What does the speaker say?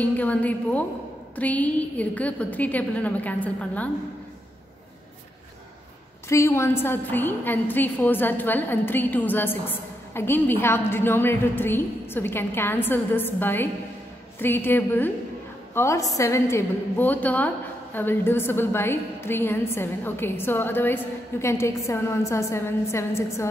இங்கே வந்து இப்போது 3 இருக்குது. இப்போ 3 டேபிளில் நம்ம cancel பண்ணலாம். 3 ones are 3 and 3 fours are 12 and 3 twos are 6. Again we have denominator 3, so we can cancel this by 3 table or 7 table. Both are will divisible by 3 and 7. Okay, so otherwise you can take 7 ones are 7, 7 6 are